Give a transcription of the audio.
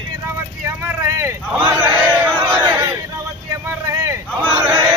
रावत जी अमर रहे, अमर रहे, अमर रहे। रावत जी अमर रहे, अमर रहे।